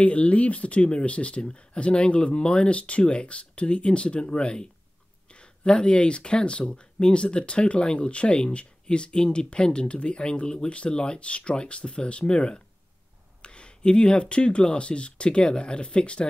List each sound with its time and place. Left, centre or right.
0.0 s speech: left